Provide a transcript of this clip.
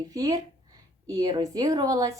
Ефір і розігрувалась.